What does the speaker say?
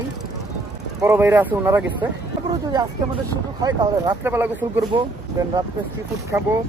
বড় ভাইরা আছে, ওনারা গেছে। তারপরে যদি আজকে আমাদের সুযোগ হয় তাহলে রাত্রেবেলা গোসল করবো, দেন রাত্রে সি ফুড খাবো।